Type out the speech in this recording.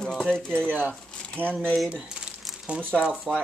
Take a handmade homestyle fly.